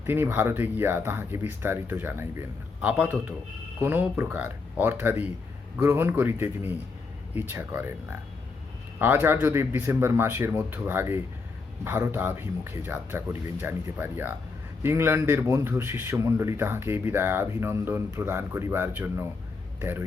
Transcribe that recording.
তিনি ভারতে গিয়া তাহাকে বিস্তারিত জানাইবেন। আপাতত কোনো প্রকার অর্থাদি গ্রহণ করিতে তিনি ইচ্ছা করেন না। আচার্যদেব ডিসেম্বর মাসের মধ্যভাগে ভারতাভিমুখে যাত্রা করিবেন জানিতে পারিয়া ইংল্যান্ডের বন্ধু শিষ্যমণ্ডলী তাহাকে বিদায়াভিনন্দন প্রদান করিবার জন্য 13ই।